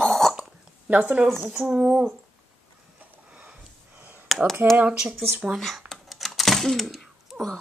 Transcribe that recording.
Nothing over. Okay, I'll check this one. Oh.